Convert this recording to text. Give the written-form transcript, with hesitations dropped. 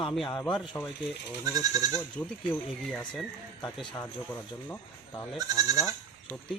আমি আবার সবাইকে অনুরোধ করব, যদি কেউ এগিয়ে আসেন তাকে সাহায্য করার জন্য, তাহলে আমরা সত্যি।